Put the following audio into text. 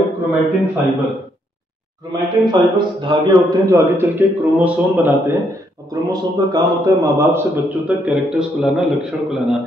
Chromatin fibre. Chromatin fibres धागे होते हैं जो आगे चल के क्रोमोसोम बनाते हैं, और क्रोमोसोम का काम होता है माँ बाप से बच्चों तक कैरेक्टर्स को लाना, लक्षण को लाना।